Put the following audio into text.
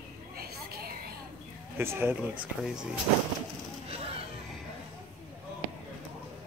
It's scary. His head looks crazy.